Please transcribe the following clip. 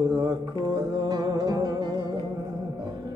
Kora.